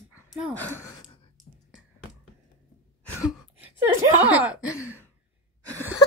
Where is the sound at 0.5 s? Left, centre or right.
Centre.